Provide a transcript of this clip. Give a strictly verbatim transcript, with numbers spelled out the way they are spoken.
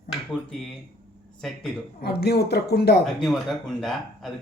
ಪೂರ್ತಿ ಸೆಟ್ ಇದು. ಅಗ್ನಿಹೋತ್ರ ಕುಂಡ ಅದು. ಅಗ್ನಿಹೋತ್ರ ಕುಂಡ. ಅದಕ್ಕೆ.